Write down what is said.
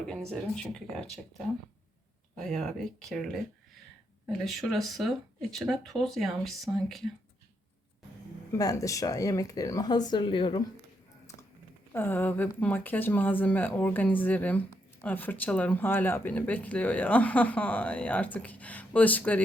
Organizerim çünkü gerçekten bayağı bir kirli. Öyle şurası içine toz yağmış sanki. Ben de şu an yemeklerimi hazırlıyorum. Ve bu makyaj malzeme organizerim, fırçalarım hala beni bekliyor ya. Artık bulaşıkları.